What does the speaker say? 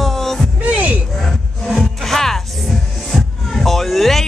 Me! Cass. Olay.